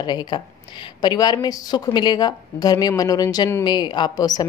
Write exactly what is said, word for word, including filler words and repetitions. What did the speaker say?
रहेगा। परिवार में सुख मिलेगा। घर में मनोरंजन में आप समय।